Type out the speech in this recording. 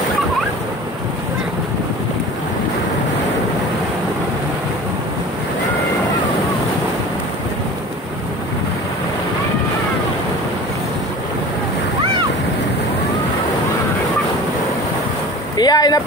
Iya, ina.